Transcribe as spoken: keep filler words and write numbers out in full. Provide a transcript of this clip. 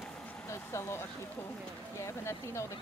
There's a lot of people. Yeah, when I seen all the